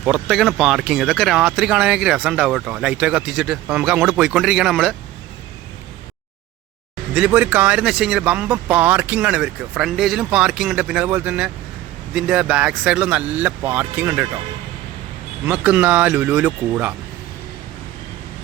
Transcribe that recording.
പുറത്തേക്കാണ് പാർക്കിംഗ്. ഇതൊക്കെ രാത്രി കാണാനൊക്കെ രസം ഉണ്ടാവും കേട്ടോ, ലൈറ്റൊക്കെ കത്തിച്ചിട്ട്. അപ്പോൾ നമുക്ക് അങ്ങോട്ട് പോയിക്കൊണ്ടിരിക്കുകയാണ് നമ്മൾ. ഇതിലിപ്പോൾ ഒരു കാര്യം എന്ന് വെച്ച് കഴിഞ്ഞാൽ ബമ്പം പാർക്കിംഗ് ആണ് ഇവർക്ക്. ഫ്രണ്ടേജിലും പാർക്കിംഗ് ഉണ്ട്, പിന്നെ അതുപോലെ തന്നെ ഇതിന്റെ ബാക്ക് സൈഡിലും നല്ല പാർക്കിംഗ് ഉണ്ട് കേട്ടോ. നമുക്കിന്നാ ലുലുലു കൂടാം.